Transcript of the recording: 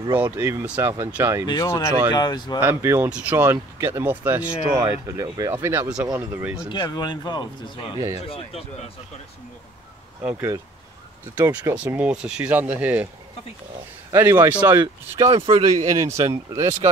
Rod, even myself and James, Bjorn had a go as well. And Bjorn to try and get them off their stride a little bit. I think that was one of the reasons. Get everyone involved as well. Yeah. I've got it some water. Oh, good. The dog's got some water. She's under here. Anyway, so going through the innings and let's go.